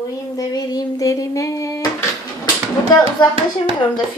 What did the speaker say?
Alayım da vereyim derine. Buradan uzaklaşamıyorum da.